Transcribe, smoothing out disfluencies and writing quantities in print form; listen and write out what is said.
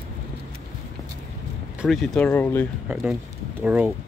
Pretty thoroughly. I don't throw